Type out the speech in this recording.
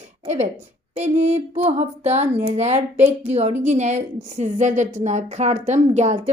Evet, beni bu hafta neler bekliyor? Yine sizler adına kartım geldi.